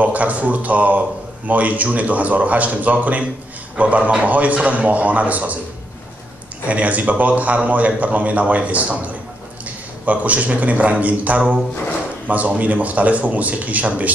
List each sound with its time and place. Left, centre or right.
0.0 s speech: right
6.6 s a man's voice: right